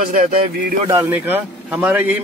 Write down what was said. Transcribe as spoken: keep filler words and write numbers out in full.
रहता है वीडियो डालने का, हमारा यही।